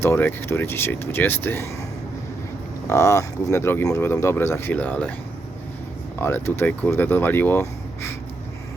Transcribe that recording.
Wtorek, który dzisiaj 20. A, główne drogi może będą dobre za chwilę, ale tutaj kurde dowaliło.